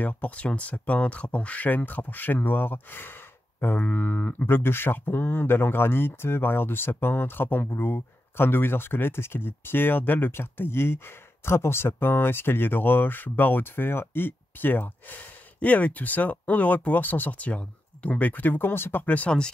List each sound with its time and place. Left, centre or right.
0.0 s speech: centre